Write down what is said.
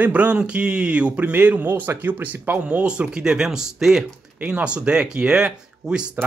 Lembrando que o primeiro monstro aqui, o principal monstro que devemos ter em nosso deck é o